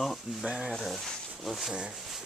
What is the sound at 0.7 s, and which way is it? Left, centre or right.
Speech, centre.